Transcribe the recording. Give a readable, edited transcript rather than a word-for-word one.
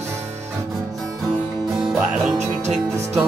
Why don't you take the storm?